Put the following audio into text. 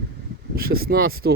16.